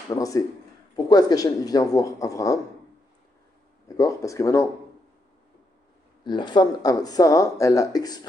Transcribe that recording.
Maintenant, c'est pourquoi est-ce qu'Hachem il vient voir Abraham? D'accord? Parce que maintenant, la femme Sarah, elle a